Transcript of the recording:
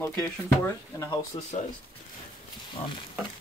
Location for it in a house this size.